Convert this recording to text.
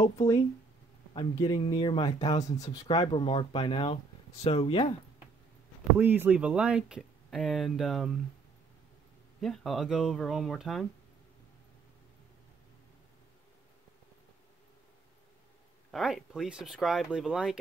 Hopefully, I'm getting near my 1,000 subscriber mark by now. So yeah, please leave a like, and yeah, I'll go over one more time. Alright, please subscribe, leave a like,